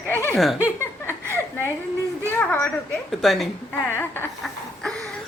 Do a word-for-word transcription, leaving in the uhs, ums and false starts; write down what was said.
হ্যাঁ। নাইটির নিচ দিয়েও হাওয়া ঢোকে। তাই নেই? হ্যাঁ।